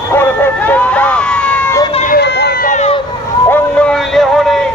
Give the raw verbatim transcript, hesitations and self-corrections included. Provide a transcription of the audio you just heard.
করছেন না। কেন্দ্রীয় সরকারের অঙ্গলেহনে।